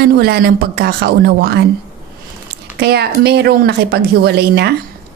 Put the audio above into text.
Wala nang pagkakaunawaan. Kaya merong nakipaghiwalay na.